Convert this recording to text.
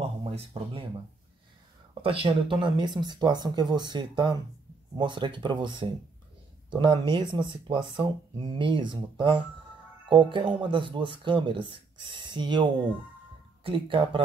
Arrumar esse problema? Ô, Tatiana, eu tô na mesma situação que você, tá? Vou mostrar aqui pra você. Tô na mesma situação mesmo, tá? Qualquer uma das duas câmeras, se eu clicar para